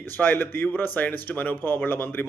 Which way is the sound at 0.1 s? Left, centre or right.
Left.